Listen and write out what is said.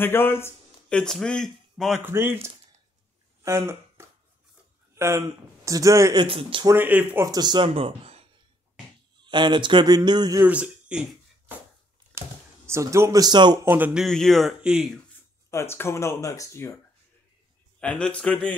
Hey guys, it's me, Mark Reed, and today it's the 28th of December, and it's going to be New Year's Eve. So don't miss out on the New Year Eve that's coming out next year. And it's going to be